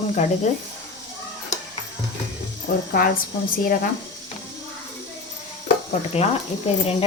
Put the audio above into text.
கடுகு, ஒரு 1/4 ஸ்பூன் சீரகம் போட்டுக்கலாம். இப்போ இது ரெண்டும்.